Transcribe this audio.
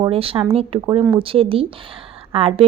বরের সামনে একটু করে মুছে দিই। আর।